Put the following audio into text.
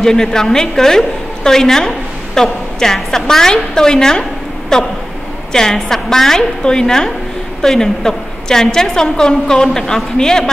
យើងនៅត្រង់នេះគឺផ្ទុយនឹងទុក្ខចាសប្បាយផ្ទុយនឹងទុក្ខចាសប្បាយផ្ទុយនឹងទុក្ខចាអញ្ចឹងសូមកូនកូនទាំងអស់គ្នា។